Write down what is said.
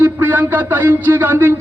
प्रियंका ताईंची, गांधींची.